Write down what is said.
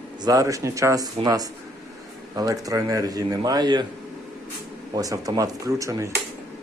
Зарашній час у нас електроенергії немає. Ось автомат включений.